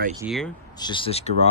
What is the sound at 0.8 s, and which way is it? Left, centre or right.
Speech, centre.